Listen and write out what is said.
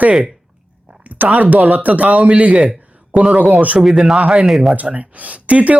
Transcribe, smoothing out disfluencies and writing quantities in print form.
তার দল অর্থাৎ আওয়ামী লীগের কোনো রকম অসুবিধে না হয় নির্বাচনে। তৃতীয়।